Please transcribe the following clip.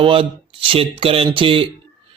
शेतकऱ्यांचे.